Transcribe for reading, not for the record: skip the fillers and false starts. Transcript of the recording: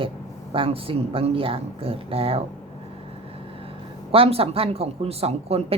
บางสิ่งบางอย่างเกิดแล้ว ความสัมพันธ์ของคุณสองคนเป็น